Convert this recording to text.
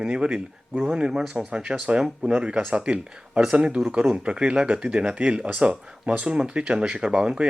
जमिनीवरील गृहनिर्माण संस्थांच्या स्वयं पुनर्विकासातील अडचणी दूर करून प्रक्रियेला गती देण्यात येईल, असं महसूल मंत्री चंद्रशेखर बावनकुळे.